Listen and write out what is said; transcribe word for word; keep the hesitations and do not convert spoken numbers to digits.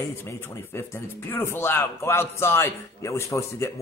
It's May twenty-fifth, and it's beautiful out. Go outside. Yeah, we're supposed to get more.